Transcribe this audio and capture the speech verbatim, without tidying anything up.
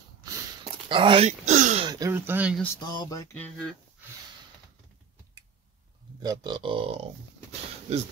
All right, everything installed back in here. Got the um, this.